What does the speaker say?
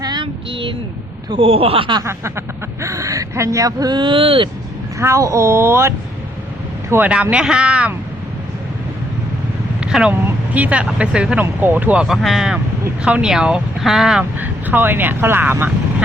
ห้ามกิน ถั่ว ธัญพืช ข้าวโอ๊ต ถั่วดำเนี่ยห้าม ขนมที่จะไปซื้อขนมโกถั่วก็ห้ามข้าวเหนียวห้ามข้าวไอเนี่ยข้าวหลามอ่ะ